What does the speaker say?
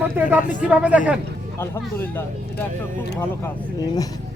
এটা আপনি কিভাবে দেখেন? আলহামদুলিল্লাহ, এটা একটা খুব ভালো কাজ।